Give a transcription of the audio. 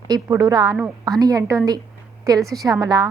ఇప్పుడు రాను అని అంటుంది. తెలుసు శ్యామల.